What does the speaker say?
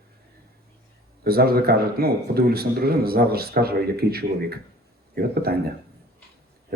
Завжди кажуть, ну, подивлюсь на дружину, завжди скажу, який чоловік. І от питання.